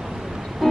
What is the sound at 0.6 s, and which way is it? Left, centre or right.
Music, centre.